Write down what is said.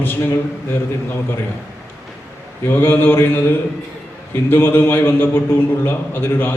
വിമർശനങ്ങൾ നേരത്തെ നമുക്കറിയാം. യോഗ എന്ന് പറയുന്നത് ഹിന്ദുമതവുമായി ബന്ധപ്പെട്ടുകൊണ്ടുള്ള അതിലൊരു.